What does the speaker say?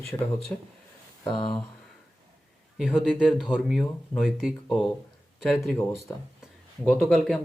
সেটা হচ্ছে ইহুদিদের ধর্মীয়, নৈতিক ও চারিত্রিক অবস্থা। গতকালকে।